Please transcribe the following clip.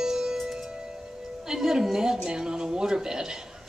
I met a madman on a waterbed.